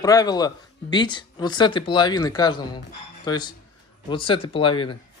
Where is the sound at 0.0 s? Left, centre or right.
Centre.